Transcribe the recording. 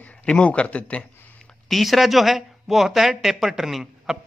Remove कर देते हैं। तीसरा जो है वो होता है टेपर टर्निंग। अब